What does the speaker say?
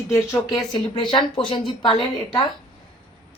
150K celebration Prosenjit পালের এটা।